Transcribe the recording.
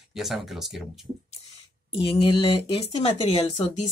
Ya saben que los quiero mucho. Y en este material, so this.